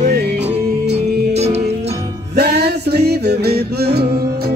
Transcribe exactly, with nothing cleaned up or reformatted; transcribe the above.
Rain that's leaving me blue.